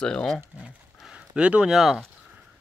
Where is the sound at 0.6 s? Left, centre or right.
Centre.